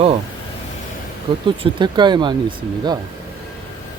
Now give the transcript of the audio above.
그것도 주택가에 많이 있습니다.